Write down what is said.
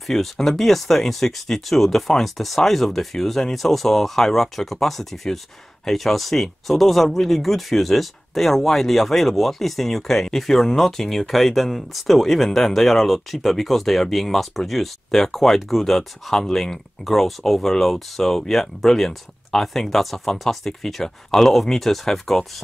fuse. And the BS1362 defines the size of the fuse, and it's also a high rupture capacity fuse, HRC. So those are really good fuses. They are widely available, at least in UK. If you're not in UK, then still, even then, they are a lot cheaper because they are being mass produced. They are quite good at handling gross overloads. So yeah, brilliant. I think that's a fantastic feature. A lot of meters have got